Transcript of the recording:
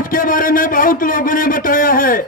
के बारे में बहुत लोगों ने बताया है।